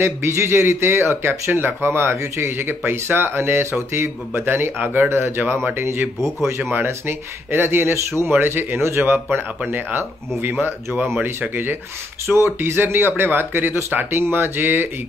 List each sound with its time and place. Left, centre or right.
0.0 s speech: right
4.7 s speech: right